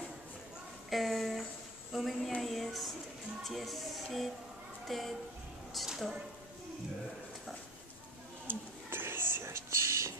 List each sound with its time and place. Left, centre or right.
0.8 s speech: centre
8.5 s whispering: right